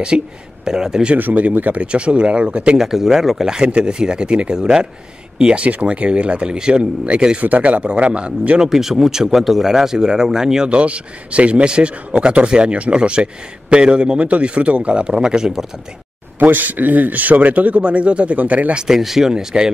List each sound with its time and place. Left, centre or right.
0.1 s speech: right
0.7 s speech: centre
1.1 s speech: right
1.8 s speech: right
2.8 s speech: centre
7.3 s speech: right
7.8 s speech: right
8.6 s speech: centre
10.8 s speech: right; by 15.6 s centre
16.3 s speech: right
18.9 s speech: centre